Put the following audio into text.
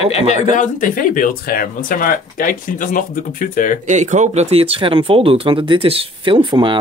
Heb jij überhaupt een tv-beeldscherm? Want zeg maar, kijk je niet alsnog op de computer? Ik hoop dat hij het scherm vol doet, want dit is filmformaat.